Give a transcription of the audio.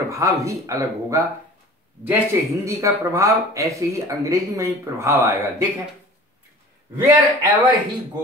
प्रभाव ही अलग होगा। जैसे हिंदी का प्रभाव ऐसे ही अंग्रेजी में ही प्रभाव आएगा। देखें, where ever he.